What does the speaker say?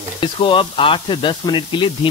इसको अब 8 से 10 मिनट के लिए धीमे।